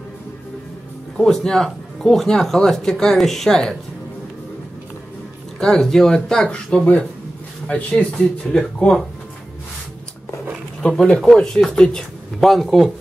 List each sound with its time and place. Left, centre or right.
1.1 s speech: centre
5.6 s speech: centre
10.8 s speech: centre